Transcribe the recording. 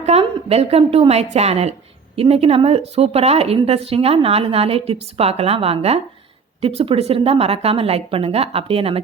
வணக்கம், welcome to my channel. இன்றைக்கி நம்ம சூப்பராக இன்ட்ரெஸ்டிங்காக நாலு நாலே டிப்ஸ் பார்க்கலாம் வாங்க. டிப்ஸ் பிடிச்சிருந்தா மறக்காமல் லைக் பண்ணுங்கள். அப்படியே நம்ம